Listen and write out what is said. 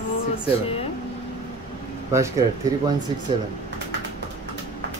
67 22 carat 3.67।